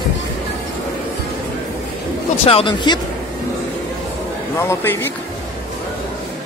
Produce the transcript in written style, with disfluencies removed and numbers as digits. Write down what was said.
Тут ще один хід. Золотий вік.